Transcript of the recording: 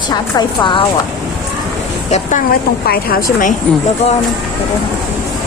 ชาร์จไฟฟ้าอ่ะ แบบตั้งไว้ตรงปลายเท้าใช่ไหม แล้วก็